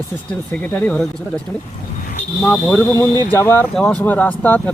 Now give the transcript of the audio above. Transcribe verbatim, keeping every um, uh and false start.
Assistant secretary Harekrishna. মা ভৈরবী মন্দির যাবার যাওয়ার সময় রাস্তা।